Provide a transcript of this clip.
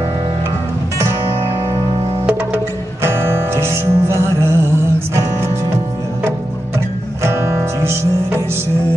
Gdzieś w szuwarach zbłądził wiatr, w ciszy niesie.